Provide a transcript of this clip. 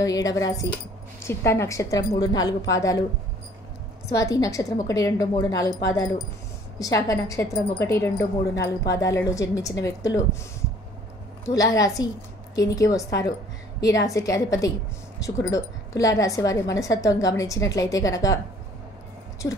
ఏడవ రాశి. చిత్తా నక్షత్రం 3, 4 పాదాలు, స్వాతి నక్షత్రం 1, 2, 3, 4 పాదాలు, విశాఖ నక్షత్రం 1, 2, 3, 4 పాదాలలో జన్మించిన వ్యక్తులు తులారాశి కిందికి వస్తారు. ఈ రాశికి అధిపతి శుక్రుడు. తులారాశి వారి మనస్తత్వం గమనించినట్లయితే కనుక.